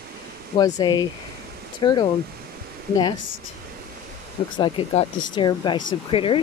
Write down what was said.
Was a turtle nest. Looks like it got disturbed by some critters.